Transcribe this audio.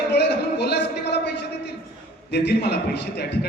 डोळे घालून बोलण्यासाठी मला पैसे देतील, देतील मला पैसे त्या ठिकाणी.